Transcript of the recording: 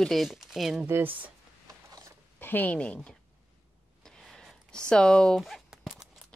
In this painting. So